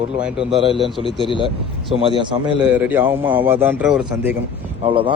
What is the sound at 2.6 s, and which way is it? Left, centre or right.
A man's voice, centre.